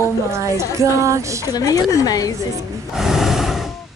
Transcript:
Oh my gosh. It's gonna be amazing.